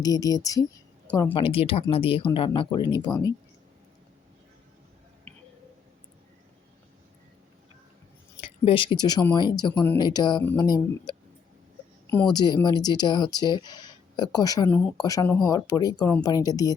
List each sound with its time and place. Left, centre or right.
0.0 s speech: centre
8.4 s speech: left
9.7 s speech: centre